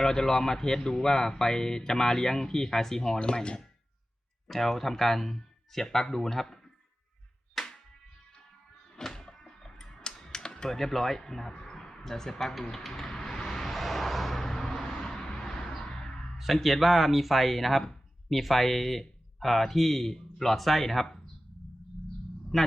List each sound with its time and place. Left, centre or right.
0.0 s speech: centre
3.2 s speech: left
4.4 s speech: centre
7.6 s music: centre
9.0 s a sound: centre
16.4 s speech: centre
22.5 s speech: centre